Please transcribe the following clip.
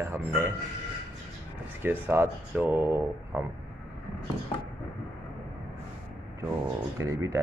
हमने इसके साथ जो ग्रेवी।